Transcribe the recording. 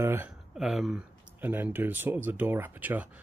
there, and then do sort of the door aperture.